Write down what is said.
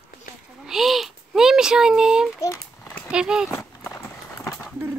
Hii, neymiş annem? Evet.